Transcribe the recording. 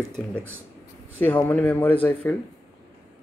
Fifth index. See how many memories I filled.